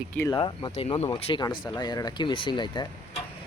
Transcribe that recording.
ಸಿಕ್ಕಿಲ್ಲ, ಮತ್ತು ಇನ್ನೊಂದು ಮಕ್ಷಿ ಕಾಣಿಸ್ತಲ್ಲ. ಎರಡು ಅಕ್ಕಿ ಮಿಸ್ಸಿಂಗ್ ಐತೆ.